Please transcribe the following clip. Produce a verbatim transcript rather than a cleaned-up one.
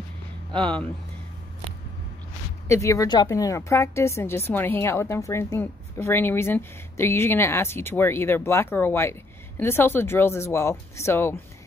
Um, if you're ever dropping in a practice and just wanna hang out with them for anything, for any reason, they're usually gonna ask you to wear either black or a white. And this helps with drills as well. So.